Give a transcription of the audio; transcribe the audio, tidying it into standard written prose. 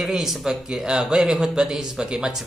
Sebagai ghairi khutbatihi sebagai majrur.